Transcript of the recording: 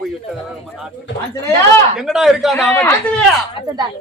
ஆஞ்சநேயா! எங்கடா இருக்கான் அந்த அமைச்சன்? ஆஞ்சநேயா!